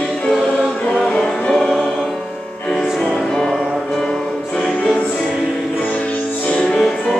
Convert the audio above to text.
The dwell on love. Is my heart, oh, take and sing it, sing it.